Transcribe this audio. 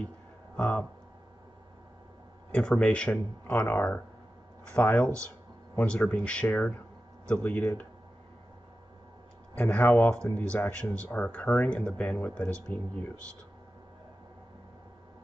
Information on our files, ones that are being shared, deleted, and how often these actions are occurring and the bandwidth that is being used.